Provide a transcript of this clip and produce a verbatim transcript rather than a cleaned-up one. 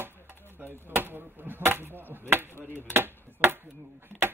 Stai toporul până la budală. Vrei, Florin, vrei. Sau că nu.